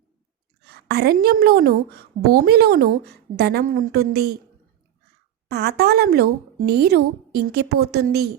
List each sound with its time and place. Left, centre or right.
0.6 s a woman's voice: right
5.5 s a woman's voice: right